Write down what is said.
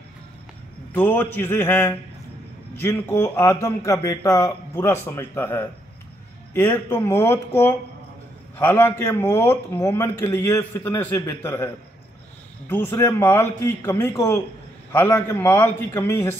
दो चीज़ें हैं जिनको आदम का बेटा बुरा समझता है, एक तो मौत को, हालांकि मौत मोमन के लिए फितने से बेहतर है। दूसरे माल की कमी को, हालांकि माल की कमी।